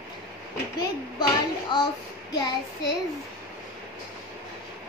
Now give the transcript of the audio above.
Big ball of gases.